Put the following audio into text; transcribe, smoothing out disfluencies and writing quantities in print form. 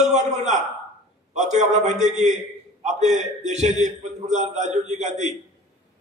वाट बघणार. वास्तविक आपल्याला माहिती आहे की आपले देशाचे पंतप्रधान राजीवजी गांधी.